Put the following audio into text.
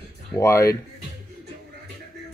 Wide.